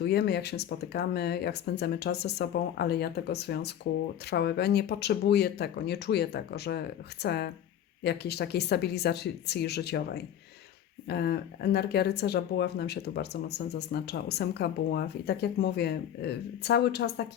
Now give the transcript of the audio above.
Jak się spotykamy, jak spędzamy czas ze sobą, ale ja tego związku trwałego nie potrzebuję tego, nie czuję tego, że chcę jakiejś takiej stabilizacji życiowej. Energia rycerza buław nam się tu bardzo mocno zaznacza, ósemka buław i tak jak mówię, cały czas taki